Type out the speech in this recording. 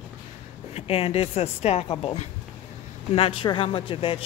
And it's a stackable. Not sure how much of that